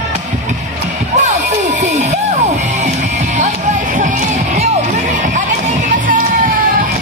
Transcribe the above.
One, two, three, go。まずは一緒に手を上に上げていきましょう。